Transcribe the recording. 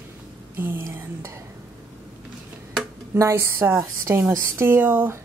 And nice stainless steel.